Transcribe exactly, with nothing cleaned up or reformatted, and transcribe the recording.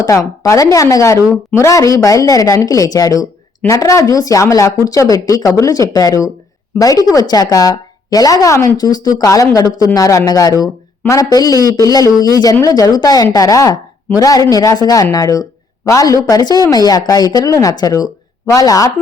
పోతాం పదండి అన్నగారు. మురారి బయలుదేరడానికి లేచాడు. నటరాజు శ్యామల కూర్చోబెట్టి కబుర్లు చెప్పారు. బయటికి వచ్చాక ఎలాగా ఆమెను చూస్తూ కాలం గడుపుతున్నారు అన్నగారు? మన పెళ్లి పిల్లలు ఈ జన్మలో జరుగుతాయంటారా? మురారి నిరాశగా అన్నాడు. వాళ్ళు పరిచయం అయ్యాక ఇతరులు నచ్చరు. వాళ్ళ ఆత్మ.